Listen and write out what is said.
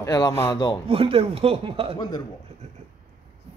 È la Madonna. Wonder Woman. Wonder Woman.